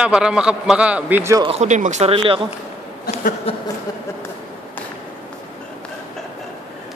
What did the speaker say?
Para maka video ako din, magsarili ako.